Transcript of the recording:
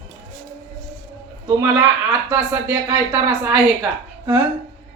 तुम्हाला आता सध्या काय त्रास आहे का? हां.